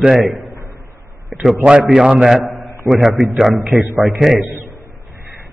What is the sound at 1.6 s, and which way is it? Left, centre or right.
A man's voice, centre.